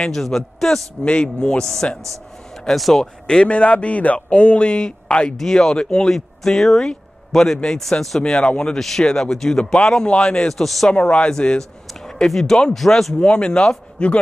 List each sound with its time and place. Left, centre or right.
0.0 s speech: centre
1.0 s speech: left
2.7 s speech: centre
3.4 s speech: left
6.1 s speech: centre
8.3 s speech: centre
10.6 s speech: centre
10.9 s speech: left; by 13.1 s centre
13.2 s speech: centre